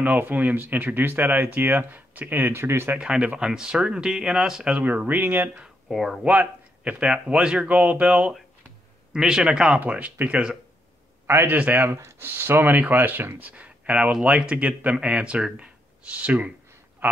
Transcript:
Know if Williams introduced that idea to introduce that kind of uncertainty in us as we were reading it or what. If that was your goal, Bill, mission accomplished, because I just have so many questions and I would like to get them answered soon.